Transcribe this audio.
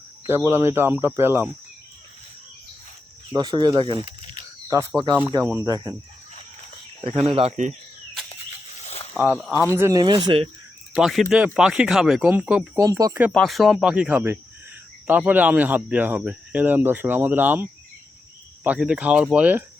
কেবল আমি এটা আমটা পেলাম। দর্শক, এই দেখেন গাছ পাকা আম কেমন দেখেন, এখানে রাখি। আর আম যে নেমেছে পাখি খাবে, কমপক্ষে 500 আম পাখি খাবে, তারপরে আমে হাত দেওয়া হবে। এই দেখেন দর্শক, আমাদের আম পাখিতে খাওয়ার পরে।